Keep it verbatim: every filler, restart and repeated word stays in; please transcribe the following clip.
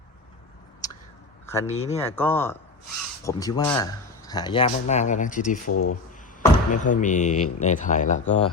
คันนี้เนี่ยก็ ผมคิดว่าหายากมาก ๆ แล้วนะ จี ที โฟร์ ไม่ค่อยมีในไทยแล้วก็